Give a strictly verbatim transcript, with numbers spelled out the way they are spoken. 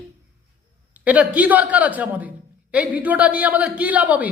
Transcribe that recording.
এটা কি দরকার আছে আমাদের? এই ভিডিওটা নিয়ে আমাদের কি লাভ হবে?